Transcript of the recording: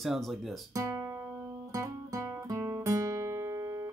Sounds like this.